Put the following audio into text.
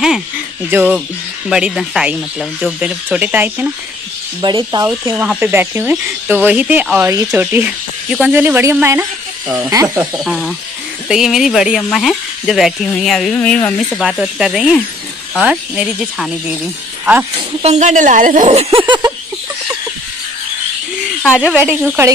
हैं जो बड़ी ताई, मतलब जो मेरे छोटे ताई थे ना, बड़े ताऊ थे वहाँ पे बैठे हुए, तो वही थे। और ये छोटी, ये कौन सी वाली बड़ी अम्मा है ना? हाँ। हाँ, तो ये मेरी बड़ी अम्मा है जो बैठी हुई है अभी भी मेरी मम्मी से बात बात कर रही हैं। और मेरी जेठानी दीदी और पंखा डला रहे थे। आज बैठे क्यों खड़े।